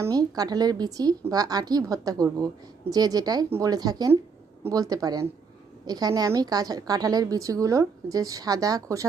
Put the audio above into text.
আমি কাঁঠালের বিচি বা আটি ভর্তা করব, যে যেটাই বলে থাকেন বলতে পারেন। এখানে আমি কাঁঠালের বিচিগুলোর যে সাদা খোসা।